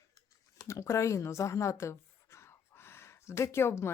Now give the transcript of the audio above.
Україну загнати в дикі обмеження.